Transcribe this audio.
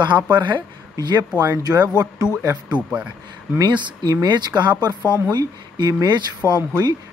कहाँ पर है? ये पॉइंट जो है वो 2F2 पर है। मीन्स इमेज कहाँ पर फॉर्म हुई? इमेज फॉर्म हुई।